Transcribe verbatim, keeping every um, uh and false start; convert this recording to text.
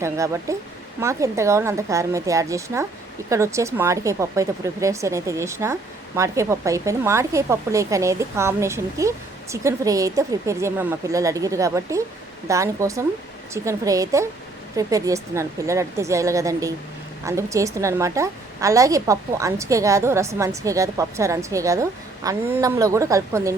కాబట్టి మాకు ఎంత కావాలో అంత కారం అయితే యాడ్ చేసిన. ఇక్కడ వచ్చేసి మామిడికాయ పప్పు అయితే ప్రిపరేషన్ అయితే చేసిన. మామిడికాయ పప్పు అయిపోయింది. మామిడికాయ పప్పు లేక అనేది కాంబినేషన్కి చికెన్ ఫ్రై అయితే ప్రిపేర్ చేయమని మా పిల్లలు అడిగారు కాబట్టి దానికోసం చికెన్ ఫ్రై అయితే ప్రిపేర్ చేస్తున్నాను. పిల్లలు అడిగితే చేయాలి కదండి, అందుకు చేస్తున్నాను అనమాట. అలాగే పప్పు అంచుకే కాదు, రసం అంచుకే కాదు, పప్పుచారు అంచుకే కాదు, అన్నంలో కూడా కలుపుకొని.